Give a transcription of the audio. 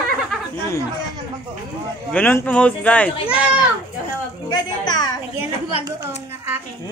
Ganun promote, guys. Ganita. Lagyan ng bagoong akin.